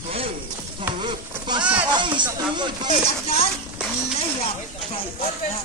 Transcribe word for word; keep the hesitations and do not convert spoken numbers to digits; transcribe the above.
Okay. Pasa ay by Adnan. Layup by Adnan.